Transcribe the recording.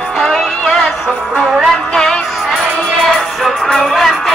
Hej, Jezu królem Tyś, hej, Jezu królem.